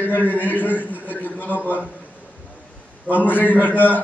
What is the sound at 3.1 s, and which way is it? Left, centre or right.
Speech, left.